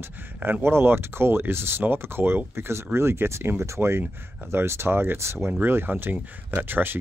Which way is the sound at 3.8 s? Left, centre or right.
Right.